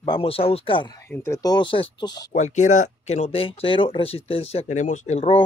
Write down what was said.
Vamos a buscar entre todos estos cualquiera que nos dé cero resistencia. Tenemos el rojo.